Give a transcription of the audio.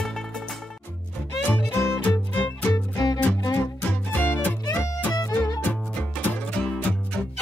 (no speech)